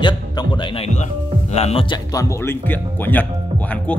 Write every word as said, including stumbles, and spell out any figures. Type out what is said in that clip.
Nhất trong con đẩy này nữa là nó chạy toàn bộ linh kiện của Nhật, của Hàn Quốc.